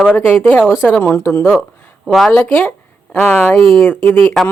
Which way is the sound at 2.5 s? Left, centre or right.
Left.